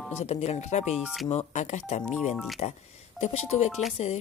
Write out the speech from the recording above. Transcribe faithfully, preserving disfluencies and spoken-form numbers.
Nos atendieron rapidísimo. Acá está mi bendita. Después yo tuve clase de